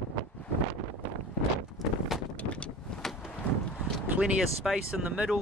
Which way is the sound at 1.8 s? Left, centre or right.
Centre.